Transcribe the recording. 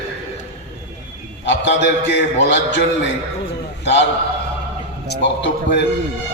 আপনাদেরকে বলার জন্যে তার বক্তব্যের।